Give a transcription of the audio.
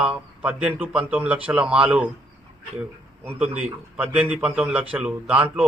18 to 19 లక్షల మాలు ఉంటుంది. 18-19 లక్షలు. దాంట్లో.